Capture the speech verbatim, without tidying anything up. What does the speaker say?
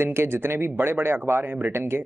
दिन के जितने भी बड़े बड़े अखबार हैं ब्रिटेन के।